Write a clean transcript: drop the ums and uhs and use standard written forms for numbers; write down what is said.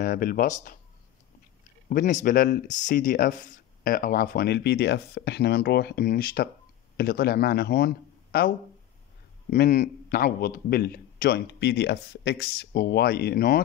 بالبسط. وبالنسبة لل CDF أو عفوا ال PDF، إحنا بنروح بنشتق اللي طلع معنا هون، أو من نعوض بال joint PDF x و y naught.